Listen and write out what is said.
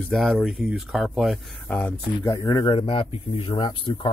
That, or you can use CarPlay. So you've got your integrated map. You can use your maps through